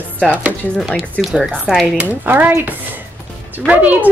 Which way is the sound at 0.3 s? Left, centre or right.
Right.